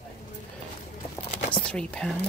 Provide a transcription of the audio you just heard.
That's £3.